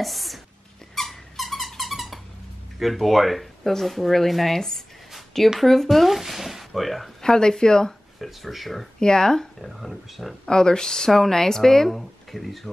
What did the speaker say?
Good boy. Those look really nice. Do you approve, Boo? Oh yeah. How do they feel? Fits for sure. Yeah? Yeah, 100%. Oh, they're so nice, babe. Okay, these go.